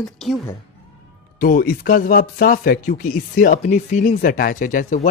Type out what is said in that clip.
क्यों है? तो इसका जवाब साफ है, क्योंकि इससे अपनी फीलिंग्स अटैच है। जैसे।